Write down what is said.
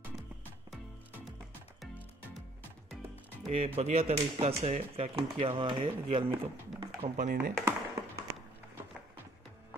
ये बढ़िया तरीका से पैकिंग किया हुआ है Realme company ने।